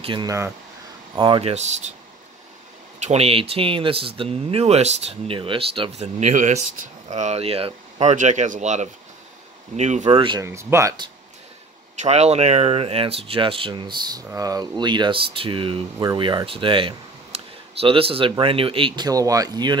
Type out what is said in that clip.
In August 2018. This is the newest of the newest. Yeah, PowerJack has a lot of new versions, but trial and error and suggestions lead us to where we are today. So this is a brand new 8 kilowatt unit.